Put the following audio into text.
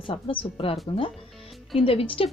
சாப்பிட சூப்பராக இருக்குங்க. இந்த வெஜிடபிள்.